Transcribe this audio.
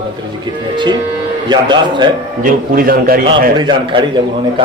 मंत्री जी की इतनी अच्छी याददाश्त है, जो पूरी जानकारी है, पूरी जानकारी जब उन्होंने कहा।